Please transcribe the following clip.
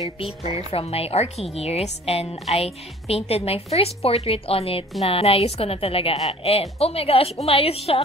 Paper from my Archi years, and I painted my first portrait on it na naayos ko na talaga. And oh my gosh, umayos siya.